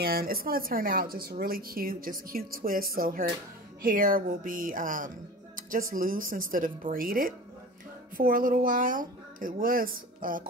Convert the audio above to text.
And it's going to turn out just really cute, just cute twist. So her hair will be just loose instead of braided for a little while. It was